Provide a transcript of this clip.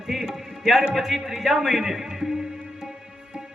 ત્યાર પછી ત્રીજા મહિને.